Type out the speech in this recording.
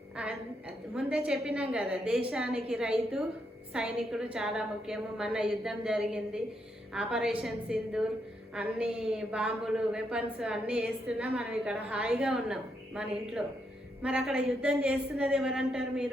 ముందే చెప్పినాం కదా, దేశానికి రైతు సైనికుడు చాలా ముఖ్యము. మన యుద్ధం జరిగింది, ఆపరేషన్ సింధూర్, అన్ని బాంబులు వెపన్స్ అన్నీ వేస్తున్నా మనం ఇక్కడ హాయిగా ఉన్నాం మన ఇంట్లో. మరి అక్కడ యుద్ధం చేస్తున్నది ఎవరంటారు మీరు?